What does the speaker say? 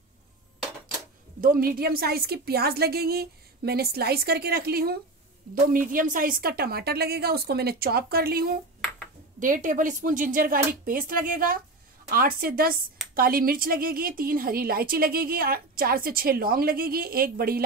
2 medium size की प्याज लगेंगी, मैंने स्लाइस करके रख ली हूँ। 2 मीडियम साइज़ का टमाटर लगेगा, उसको मैंने चॉप कर ली हूँ। 1.5 table spoon ginger garlic paste लगेगा। 8 से 10 काली मिर्च लगेगी, 3 हरी इलायची लगेगी, 4 से 6 लौंग लगेगी, 1 बड़ी।